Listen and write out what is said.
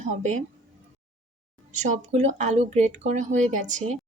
হবে। সবগুলো আলু গ্রেট করা হয়ে গেছে।